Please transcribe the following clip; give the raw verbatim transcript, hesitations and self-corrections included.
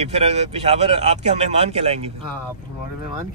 फिर पेशावर आपके हम मेहमान कहलाएंगे। हाँ, आप हमारे मेहमान।